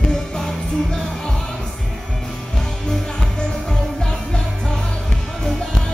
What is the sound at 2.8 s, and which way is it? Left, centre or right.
Music, centre.